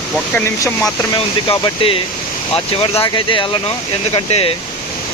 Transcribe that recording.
ఒక్క నిమిషం మాత్రమే ఉంది కాబట్టి ఆ చివరి దాకా అయితే వెళ్ళను, ఎందుకంటే.